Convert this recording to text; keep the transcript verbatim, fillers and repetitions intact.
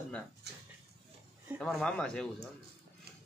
ના, તમારા મામા છે એવું છે એમ ને?